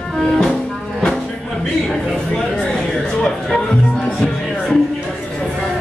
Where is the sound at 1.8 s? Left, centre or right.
Centre.